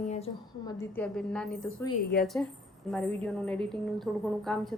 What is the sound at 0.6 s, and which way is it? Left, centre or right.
A woman's voice, centre.